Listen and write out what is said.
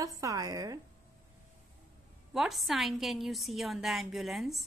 Fire. What sign can you see on the ambulance?